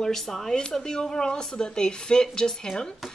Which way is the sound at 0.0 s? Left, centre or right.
Centre.